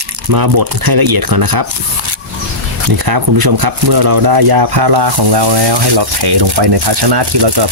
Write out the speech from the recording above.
มาบดให้ละเอียดก่อนนะครับ นี่ครับคุณผู้ชมครับเมื่อเราได้ยาพาราของเราแล้วให้เราเทลงไปในภาชนะที่เราจะ